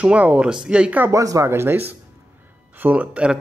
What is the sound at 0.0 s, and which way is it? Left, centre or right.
Speech, right.